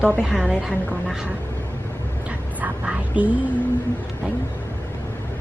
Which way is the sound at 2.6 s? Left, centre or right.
Centre.